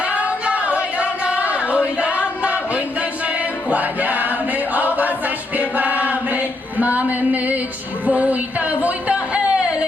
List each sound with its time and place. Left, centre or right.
0.0 s singing: right
0.9 s a sound: right
2.0 s choir: right
8.0 s music: right